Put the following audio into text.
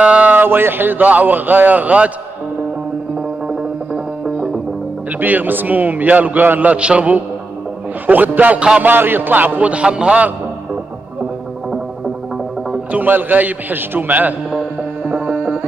ويحي ضاع وغايا غات. البير مسموم يا لقان لا تشربوا، وغدا القمر يطلع في وضح النهار. انتوما الغايب حجتوا معاه.